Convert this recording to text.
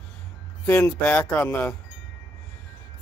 Fins back on the